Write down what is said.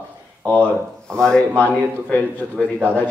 और हमारे माननीय तुफैल चतुर्वेदी दादाजी।